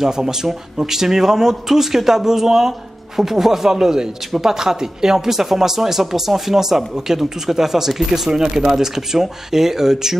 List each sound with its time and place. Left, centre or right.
0.0 s a man's voice: centre
8.3 s a man's voice: right